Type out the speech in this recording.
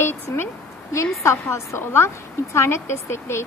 Eğitimin yeni safhası olan internet destekli